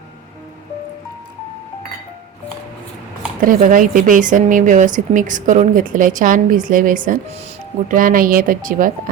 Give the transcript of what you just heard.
तर हे बघा, इथे बेसन मी व्यवस्थित मिक्स करून घेतलेलं आहे. छान भिजलं आहे बेसन, गुठळ्या नाही आहेत अजिबात.